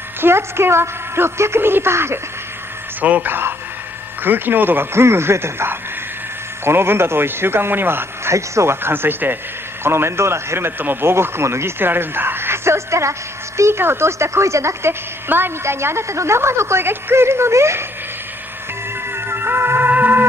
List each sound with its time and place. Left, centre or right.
0.2 s a woman's voice: right
3.0 s speech: right
8.8 s a woman's voice: right
10.8 s a woman's voice: right
19.1 s music: right